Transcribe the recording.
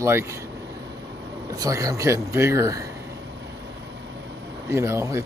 Like, it's like I'm getting bigger. You know,